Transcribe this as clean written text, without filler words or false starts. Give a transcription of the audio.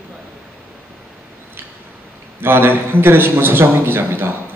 아, 네. 한겨레신문 서정민 기자입니다.